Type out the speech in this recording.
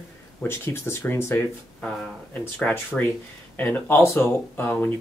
which keeps the screen safe and scratch-free. And also, when you